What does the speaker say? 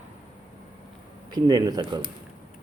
Pinlerini takalım.